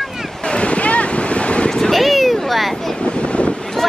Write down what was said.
Ew.